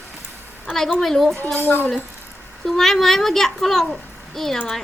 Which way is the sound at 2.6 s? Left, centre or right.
Centre.